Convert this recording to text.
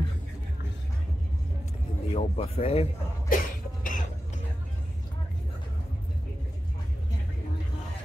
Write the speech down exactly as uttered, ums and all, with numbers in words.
In the old buffet.